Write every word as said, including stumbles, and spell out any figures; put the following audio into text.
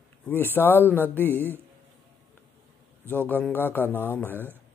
विशाल नदी जो गंगा का नाम है।